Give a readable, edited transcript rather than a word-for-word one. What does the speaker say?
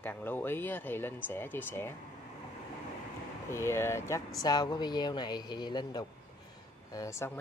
Cần lưu ý thì Linh sẽ chia sẻ. Thì chắc sau cái video này thì Linh đục xong.